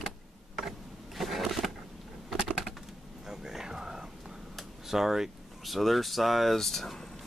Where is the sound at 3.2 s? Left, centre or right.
Centre.